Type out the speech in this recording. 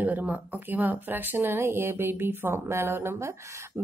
வருமா? ஓகேவா? ஃப்ராக்ஷனான ஏ by B form, மேலே ஒரு நம்பர்.